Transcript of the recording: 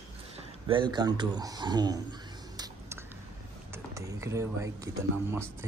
Welcome to home. तो देख रहे हो भाई कितना मस्त है।